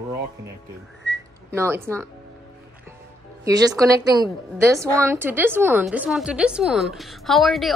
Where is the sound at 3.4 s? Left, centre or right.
Centre.